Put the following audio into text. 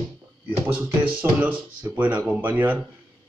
Y después ustedes solos se pueden acompañar.